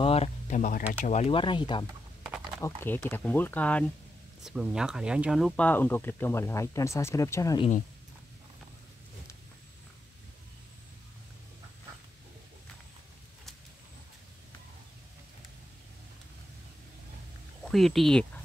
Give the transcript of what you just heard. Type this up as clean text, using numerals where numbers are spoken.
Tembakan Raja Wali warna hitam. Oke, kita kumpulkan. Sebelumnya kalian jangan lupa untuk klik tombol like dan subscribe channel ini. Widih,